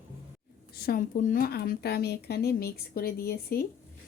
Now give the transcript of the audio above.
সম্পূর্ণ আমটা আমি এখানে মিক্স করে দিয়েছি।